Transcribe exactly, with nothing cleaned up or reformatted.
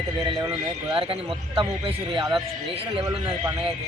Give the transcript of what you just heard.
అయితే వేరే లెవెల్ ఉంది. గోదావరిఖని మొత్తం ఊపేసిర్రు యాదవ్స్, వేరే లెవెల్ ఉన్నది పండుగ అయితే.